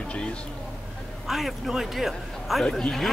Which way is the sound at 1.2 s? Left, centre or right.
Centre.